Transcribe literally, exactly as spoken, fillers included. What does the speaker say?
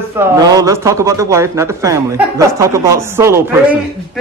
Uh, No, let's talk about the wife, not the family. Let's talk about solo person. They,